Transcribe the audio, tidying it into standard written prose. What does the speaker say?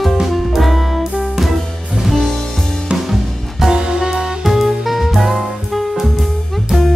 (no speech)